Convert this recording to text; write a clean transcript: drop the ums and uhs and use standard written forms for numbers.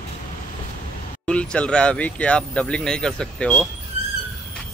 Rule चल रहा है अभी कि आप डबलिंग नहीं कर सकते हो।